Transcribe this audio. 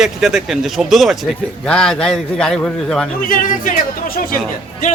কিটা দেখলেন যে শব্দ তো পাচ্ছি? হ্যাঁ, যাই দেখছি গাড়ি ভরে রয়েছে পানির মধ্যে।